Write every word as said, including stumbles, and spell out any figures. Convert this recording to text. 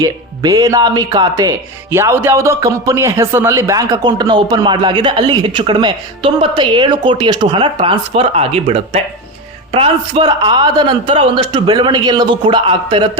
ಬೇನಾಮಿ ಖಾತೆ, ಯಾವ್ದ್ಯಾವುದೋ ಕಂಪನಿಯ ಹೆಸರಿನಲ್ಲಿ ಬ್ಯಾಂಕ್ ಅಕೌಂಟ್ ಅನ್ನು ಓಪನ್ ಮಾಡಲಾಗಿದೆ. ಅಲ್ಲಿಗೆ ಹೆಚ್ಚು ಕಡಿಮೆ ತೊಂಬತ್ತ ಏಳು ಕೋಟಿಯಷ್ಟು ಹಣ ಟ್ರಾನ್ಸ್ಫರ್ ಆಗಿ ಬಿಡುತ್ತೆ. ಟ್ರಾನ್ಸ್ಫರ್ ಆದ ನಂತರ ಒಂದಷ್ಟು ಬೆಳವಣಿಗೆ ಎಲ್ಲವೂ ಕೂಡ ಆಗ್ತಾ ಇರುತ್ತೆ.